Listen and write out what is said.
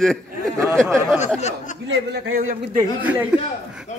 বিলাই বলে খাই আমি দেহি বিলাই।